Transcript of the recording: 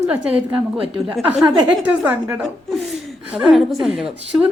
ഒച്ച കേൾപ്പിക്കാൻ നമുക്ക് പറ്റൂല, അതേറ്റവും സങ്കടം. അതാണ് ഇപ്പൊ സങ്കടം. ഷൂ.